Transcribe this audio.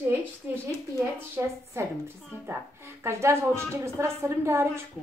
3, 4, 5, 6, 7, přesně tak. Každá z holčiček dostala 7 dárečků.